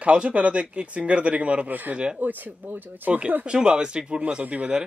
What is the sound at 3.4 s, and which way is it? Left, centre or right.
Speech, centre.